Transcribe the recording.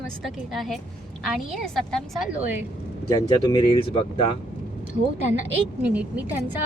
मस्त केलं आहे. आणि येस, आता मी चाललो आहे. ज्यांच्या तुम्ही रील्स बघता. हो, त्यांना एक मिनिट, मी त्यांचा.